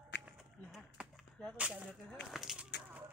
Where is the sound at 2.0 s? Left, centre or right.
Centre.